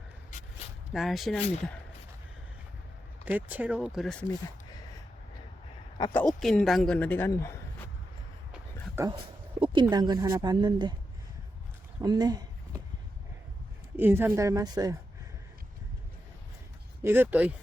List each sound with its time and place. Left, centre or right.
0.9 s a man's voice: centre
1.4 s speech: left
3.2 s a man's voice: centre
6.0 s a man's voice: centre
8.5 s dog: centre
9.6 s speech: centre
11.9 s speech: centre
13.9 s speech: centre
17.0 s speech: centre